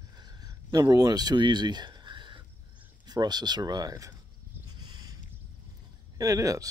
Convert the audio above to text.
Number one, it's too easy for us to survive. And it is.